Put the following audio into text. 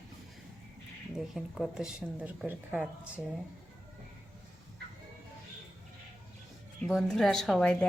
দেখেন কত সুন্দর করে খাচ্ছে। বন্ধুরা সবাই।